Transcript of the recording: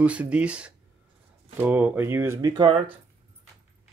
CDs to a USB card.